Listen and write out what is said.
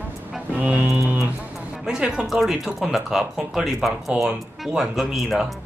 ไม่ใช่คนเกาหลีทุกคนนะครับคนเกาหลีบางคนอ้วนก็มีนะ